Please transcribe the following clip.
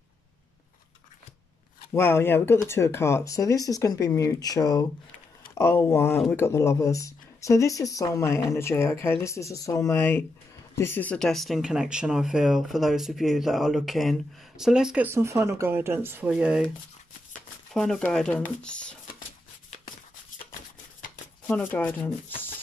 Wow, yeah, we've got the Two of Cups. So this is going to be mutual. Oh, wow, we've got the Lovers. So this is soulmate energy, okay? This is a soulmate. This is a destined connection, I feel, for those of you that are looking. So let's get some final guidance for you. Final guidance. Final guidance.